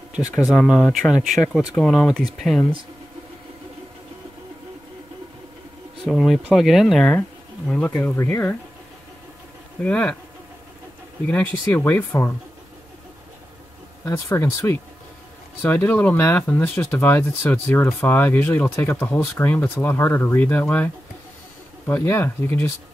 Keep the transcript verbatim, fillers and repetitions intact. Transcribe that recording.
just 'cause I'm uh, trying to check what's going on with these pins. So when we plug it in there, and we look over here, look at that. You can actually see a waveform. That's friggin' sweet. So I did a little math, and this just divides it so it's zero to five. Usually it'll take up the whole screen, but it's a lot harder to read that way. But yeah, you can just